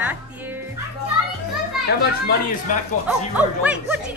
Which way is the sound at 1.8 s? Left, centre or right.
Centre.